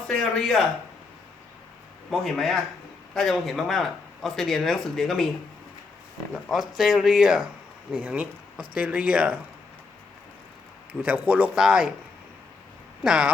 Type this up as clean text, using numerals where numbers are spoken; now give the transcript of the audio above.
สเตรเลีย มองเห็นไหมอ่ะ น่าจะมองเห็นมากๆอ่ะออสเตรเลียในหนังสือเรียนก็มี ออสเตรเลีย นี่อย่างนี้ ออสเตรเลีย อยู่แถวขั้วโลกใต้ หนาว